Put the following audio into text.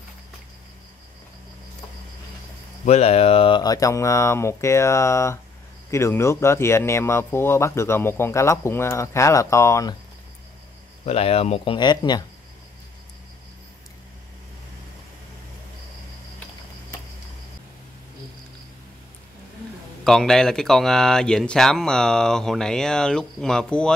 Với lại ở trong một cái đường nước đó thì anh em Phú bắt được một con cá lóc cũng khá là to nè. Với lại một con ếch nha. Còn đây là cái con dện xám hồi nãy lúc mà Phú.